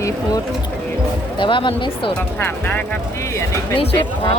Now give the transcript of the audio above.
ซีฟู้ดแต่ว่ามันไม่สด สอบถามได้ครับพี่อันนี้เป็น นี่ชุดอ๋อ